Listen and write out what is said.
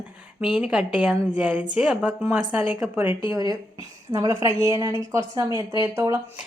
മീൻ cut ചെയ്യാമെന്ന് വിചാരിച്ച്. അപ്പോൾ മസാലയൊക്കെ പുരട്ടി ഒരു നമ്മൾ ഫ്രൈ ചെയ്യാനാണെങ്കിൽ കുറച്ച് സമയം എത്രത്തോളം.